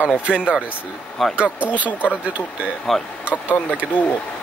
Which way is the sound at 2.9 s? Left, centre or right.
Centre.